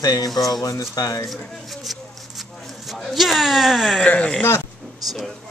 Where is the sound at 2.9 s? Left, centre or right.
Centre.